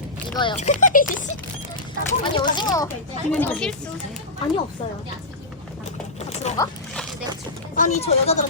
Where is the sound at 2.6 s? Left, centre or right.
Centre.